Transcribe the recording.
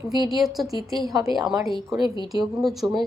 Video তো দিতেই হবে, আমার এই করে ভিডিওগুলো জমে।